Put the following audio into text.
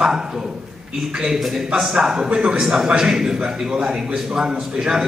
Fatto il club nel passato, quello che sta facendo in particolare in questo anno speciale.